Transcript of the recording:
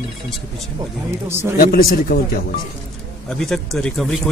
Militants के पीछे लगे हुए हैं। वेपन से रिकवर क्या हुआ है? अभी तक रिकवरी कोई।